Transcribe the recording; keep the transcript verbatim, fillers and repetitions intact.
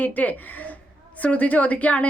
ശ്രുതി ചോദിക്കുകയാണ്.